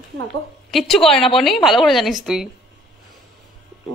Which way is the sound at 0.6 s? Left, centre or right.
Centre.